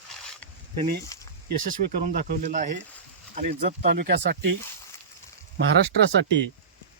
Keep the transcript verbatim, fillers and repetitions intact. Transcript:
त्यांनी यशस्वी करून दाखवलेला आहे आणि जत तालुक्यासाठी, महाराष्ट्रासाठी.